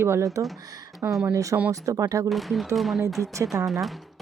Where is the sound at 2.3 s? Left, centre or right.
Centre.